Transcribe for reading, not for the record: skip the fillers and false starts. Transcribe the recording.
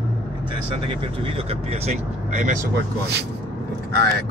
Interessante che per il tuo video capire se hai messo qualcosa. Ah, ecco.